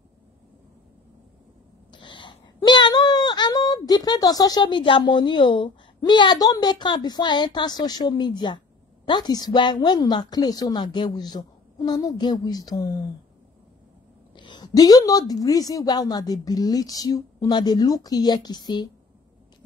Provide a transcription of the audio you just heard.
Me, I no depend on social media money o. Me, I don make am before I enter social media. That is why when una claim say una get wisdom, una no get wisdom. Do you know the reason why una dey belittle you? Una dey look Iyeki say?